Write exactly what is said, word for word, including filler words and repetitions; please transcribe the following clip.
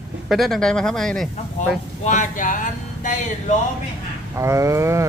ไปได้ดังใดมาครับไอ้นี่ น้ำของกว่าจะอันได้ล้อไม่หัก เออ